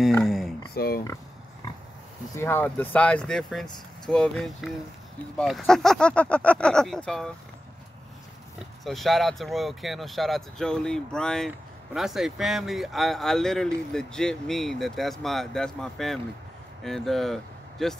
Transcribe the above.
So you see how the size difference, 12 inches. He's about 2, 3 feet tall. So shout out to Royal Kennel, shout out to Jolene, Brian. When I say family, I literally legit mean that that's my family. And just